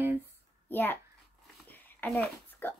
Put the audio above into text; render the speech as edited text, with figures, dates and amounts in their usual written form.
Yep. And it's got